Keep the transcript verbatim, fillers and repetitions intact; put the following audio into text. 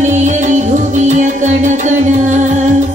ಭುವಿಯ ಕಣ ಕಣ.